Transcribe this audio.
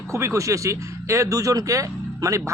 খুবই খুশি হয়েছি। এ দুজনকে মানে।